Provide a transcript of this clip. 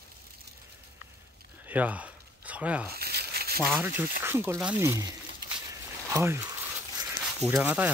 야, 설아야, 뭐 알을 저렇게 큰 걸 낳니? 아유, 우량하다. 야.